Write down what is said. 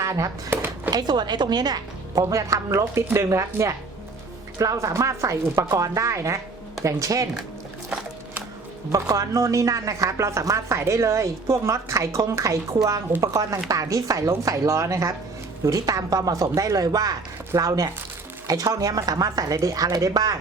นะครับ ไอ้ส่วนไอ้ตรงนี้เนี่ย ผมจะทำลบนิดนึงนะครับ เนี่ย เราสามารถใส่อุปกรณ์ได้นะ อย่างเช่น อุปกรณ์โน่นนี่นั่นนะครับ เราสามารถใส่ได้เลย พวกน็อตไขคงไขควง อุปกรณ์ต่างๆ ที่ใส่ลงใส่ล้อนะครับ อยู่ที่ตามความเหมาะสมได้เลยว่าเราเนี่ย ไอช่องนี้มันสามารถใส่อะไรได้บ้าง